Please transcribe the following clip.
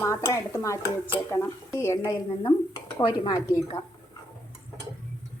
മാത്രം എടുത്ത് മാറ്റി വെച്ചേക്കണം. ഈ എണ്ണയിൽ നിന്നും കോരി മാറ്റിയേക്കാം.